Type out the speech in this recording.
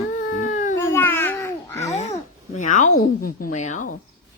ไม่เอาไม่เอา